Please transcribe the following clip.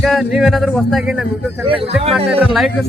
ನೀವೇನಾದ್ರೂ ಹೊಸದಾಗಿ ನಮ್ಮ YouTube channel visit ಮಾಡ್ತಾ ಇದ್ರೆ ಲೈಕ್.